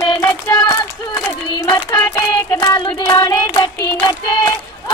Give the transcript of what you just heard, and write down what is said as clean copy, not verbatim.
नच्चां, सूरज B मत्था टेकदा, लुधियाने जट्टी नच्चे।